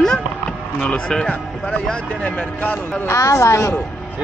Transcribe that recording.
No lo sé. Para allá tiene mercado. Ah, vale.